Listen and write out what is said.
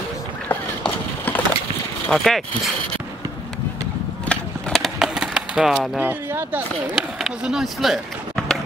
Okay. Oh no. Nearly had that though. That was a nice flip.